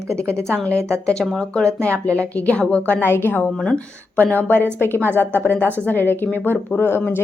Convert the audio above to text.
कधी कधी चांगल्या येतात, त्याच्यामुळं कळत नाही आपल्याला की घ्यावं का नाही घ्यावं म्हणून. पण बऱ्याचपैकी माझं आत्तापर्यंत असं झालेलं आहे की मी भरपूर म्हणजे.